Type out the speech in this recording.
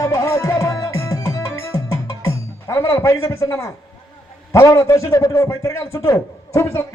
తలమరాలు పైకి చూపించండి అమ్మా. తలమరాలు దోషితో పట్టుకో, పై తిరగాలి చుట్టూ చూపించండి.